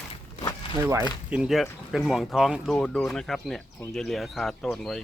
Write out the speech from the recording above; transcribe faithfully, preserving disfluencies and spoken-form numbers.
ไม่ไหวกินเยอะเป็นห่วงท้องดูดูนะครับ เนี่ย ผมจะเหลือคาต้นไว้